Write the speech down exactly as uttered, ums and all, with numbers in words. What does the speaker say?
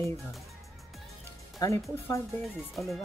And he put five bases on the